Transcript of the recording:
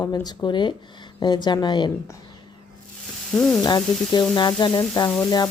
Comments করে জানায়েন। আর যদি কেউ না জানেন তাহলে।